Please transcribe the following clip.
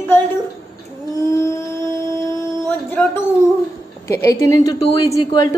Equal to 102. Okay, 18 into 2 is equal to?